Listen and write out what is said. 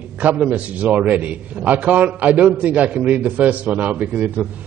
Couple of messages already. I don't think I can read the first one out because it will